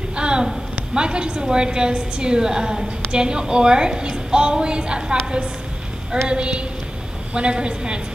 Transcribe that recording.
My coach's award goes to Daniel Orr. He's always at practice early whenever his parents